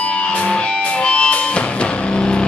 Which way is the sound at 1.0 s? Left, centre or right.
Left.